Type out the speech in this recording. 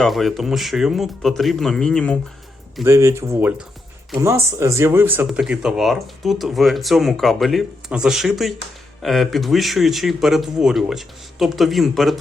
Тому що йому потрібно мінімум 9 вольт. У нас з'явився такий товар. Тут в цьому кабелі зашитий підвищуючий перетворювач. Тобто він